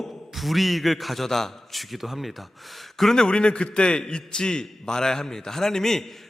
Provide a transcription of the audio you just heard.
불이익을 가져다 주기도 합니다. 그런데 우리는 그때 잊지 말아야 합니다. 하나님이